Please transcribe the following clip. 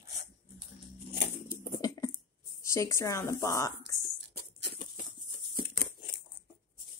Shakes around the box.